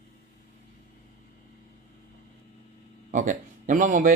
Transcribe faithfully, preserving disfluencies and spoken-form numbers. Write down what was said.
Okay, നമ്മളെ mobile.